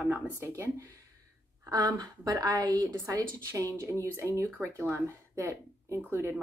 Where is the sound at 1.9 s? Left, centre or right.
Right.